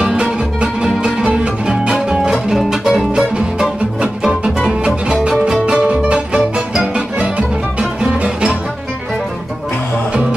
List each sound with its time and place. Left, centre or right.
0.0 s music: centre
3.1 s music: centre
7.8 s music: centre